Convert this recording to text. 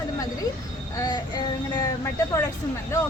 அது மாதிரி எங்களோட மற்ற ப்ராடக்ட்ஸும் வந்து.